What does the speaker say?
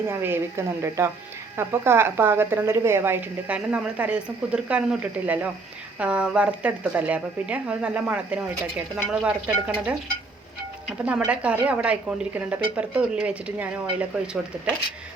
ഞാൻ വേവിക്കുന്നുണ്ട് കേട്ടോ. അപ്പോൾ പാകത്തിനുള്ളൊരു വേവായിട്ടുണ്ട്. കാരണം നമ്മൾ തലേദിവസം കുതിർക്കാനൊന്നും ഇട്ടിട്ടില്ലല്ലോ, വറുത്തെടുത്തതല്ലേ. അപ്പോൾ പിന്നെ അത് നല്ല മണത്തിന് വേണ്ടിയിട്ടൊക്കെ ആയിട്ട് നമ്മൾ വറുത്തെടുക്കണത്. അപ്പോൾ നമ്മുടെ കറി അവിടെ ആയിക്കൊണ്ടിരിക്കുന്നുണ്ട്. അപ്പോൾ ഇപ്പുറത്തെ ഉരുളി വെച്ചിട്ട് ഞാൻ ഓയിലൊക്കെ ഒഴിച്ച് കൊടുത്തിട്ട്